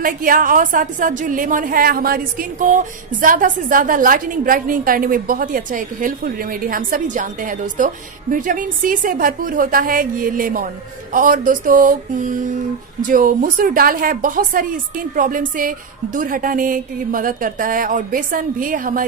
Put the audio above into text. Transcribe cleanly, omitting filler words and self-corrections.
किया। और साथ ही साथ जो लेमन है हमारी स्किन को ज़्यादा से ज़्यादा लाइटनिंग ब्राइटनिंग करने में बहुत ही अच्छा एक हेल्पफुल रेमेडी है, हम सभी जानते हैं दोस्तों। विटामिन सी से भरपूर होता है ये लेमन। और दोस्तों जो मसूर दाल है बहुत सारी स्किन प्रॉब्लम से दूर हटाने की मदद करता है। और बेसन भी हमारी